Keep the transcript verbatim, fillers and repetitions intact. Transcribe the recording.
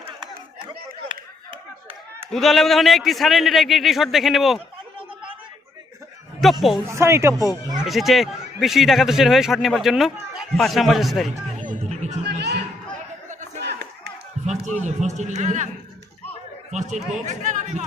দু দলের মধ্যে এখন একটি সারেন্ডার, একটি একটি শট দেখে নেব। টপ্পো, সানি টপ্পো এসেছে বিশ্বজিৎ একাদশের হয়ে শট নেবার জন্য, পাঁচ নম্বর জার্সিধারী। ফার্স্ট এডে যাবে, ফার্স্ট এডে যাবে, first aid box.